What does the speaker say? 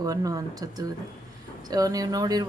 ಅನ್ನುವಂಥದ್ದು. ಸೊ ನೀವು ನೋಡಿರ್ಬೋದು.